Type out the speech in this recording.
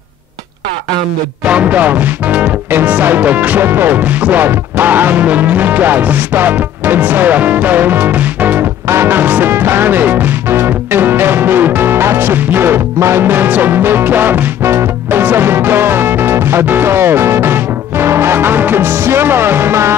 I am the dum-dum inside the cripple club. I am the new guy stuck inside a film. I am satanic in every attribute. My mental makeup is of a dog, a dog. I am consumer man.